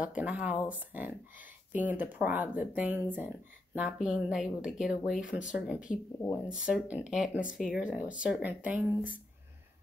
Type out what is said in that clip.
In the house and being deprived of things and not being able to get away from certain people and certain atmospheres and certain things.